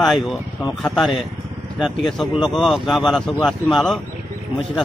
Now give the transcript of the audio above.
ଆଇବ ତମ ଖାତାରେ। ସେଟା ଟିକେ ସବୁ ଲୋକ ଗାଁ ବାଲା ସବୁ ଆସି ମାର। ମୁଇଁ ସେଟା।